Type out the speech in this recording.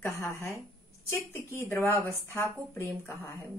कहा है, चित्त की द्रवावस्था को प्रेम कहा है।